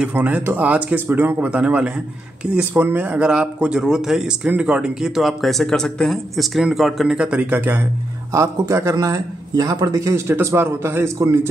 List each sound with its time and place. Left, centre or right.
0.1 s speech: right; by 7.2 s centre
7.2 s speech: centre
8.3 s a man's voice: right
8.9 s a man's voice: right
10.2 s a man's voice: right